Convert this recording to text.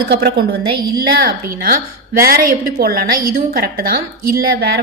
அதுக்கப்புறம் கொண்டு வந்தேன். இல்லை அப்படின்னா வேற எப்படி போடலாம்னா இதுவும் கரெக்டு தான். இல்லை வேற.